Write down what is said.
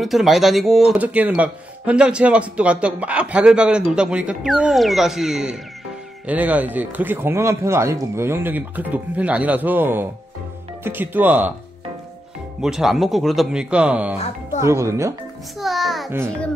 놀이터를 많이 다니고 어저께는 막 현장 체험 학습도 갔다 오고 막 바글바글 놀다 보니까 또 다시 얘네가 이제 그렇게 건강한 편은 아니고 면역력이 막 그렇게 높은 편이 아니라서 특히 또아 뭘 잘 안 먹고 그러다 보니까 아빠. 그러거든요. 수아 지금.